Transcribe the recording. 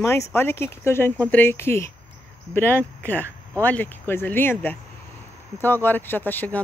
Mas olha aqui o que eu já encontrei aqui. Branca. Olha que coisa linda. Então agora que já tá chegando.